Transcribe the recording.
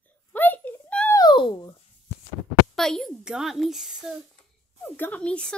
Wait, no! But you got me so.